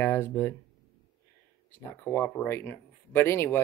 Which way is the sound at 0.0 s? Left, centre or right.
Left.